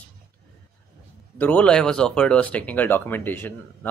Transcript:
The role I was offered was technical documentation.